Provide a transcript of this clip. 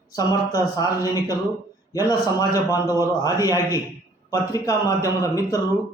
ಸಮರ್ಥ ಸಾರ್ವಜನಿಕರು, ಎಲ್ಲ ಸಮಾಜ ಬಾಂಧವರು ಆದಿಯಾಗಿ ಪತ್ರಿಕಾ ಮಾಧ್ಯಮದ ಮಿತ್ರರು.